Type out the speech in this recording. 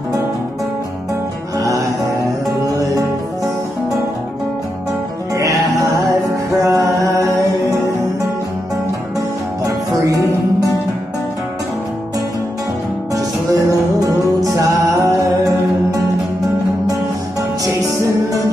I have lived, yeah, I've cried, but I'm free, just a little tired. I'm chasing the